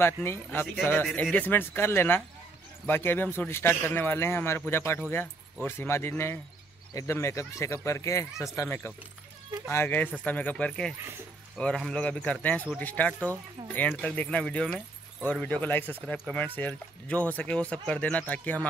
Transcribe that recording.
बात नहीं, आप एडजस्टमेंट्स कर लेना। बाकी अभी हम शूट स्टार्ट करने वाले हैं। हमारा पूजा पाठ हो गया और सीमा दी ने एकदम मेकअप शेकअप करके, सस्ता मेकअप आ गए, सस्ता मेकअप करके, और हम लोग अभी करते हैं शूट स्टार्ट। तो एंड तक देखना वीडियो में, और वीडियो को like, subscribe, comment, share जो हो सके वो सब कर देना, ताकि हम।